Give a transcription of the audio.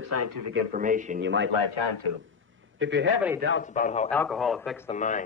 Scientific information you might latch onto. If you have any doubts about how alcohol affects the mind,